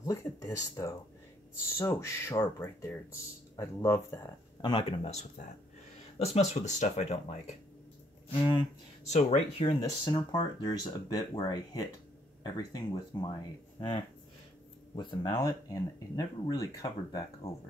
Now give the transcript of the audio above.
Look at this though. It's so sharp right there. I love that. I'm not going to mess with that. Let's mess with the stuff I don't like. So right here in this center part, there's a bit where I hit everything with the mallet, and it never really covered back over.